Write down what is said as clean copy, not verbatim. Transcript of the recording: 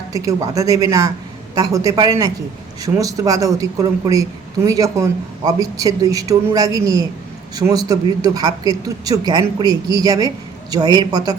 কেউ বাধা দেবে না, তা হতে পারে নাকি? সমস্ত বাধা অতিক্রম করে তুমি যখন অবিচ্ছেদ্য ইষ্ট অনুরাগী নিয়ে সমস্ত বিরুদ্ধ ভাবকে তুচ্ছ জ্ঞান করে এগিয়ে যাবে, জয়ের পতাকা।